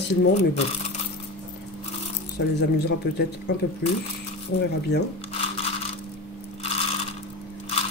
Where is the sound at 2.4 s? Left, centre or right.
Left.